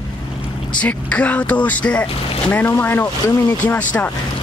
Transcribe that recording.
チェックアウトをして目の前の海に来ました。